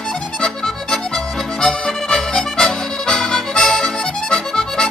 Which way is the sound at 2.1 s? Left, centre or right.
Centre.